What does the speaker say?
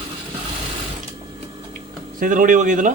ಸ್ನೇಹಿತರೆ ನೋಡಿ, ಇವಾಗ ಇದನ್ನು.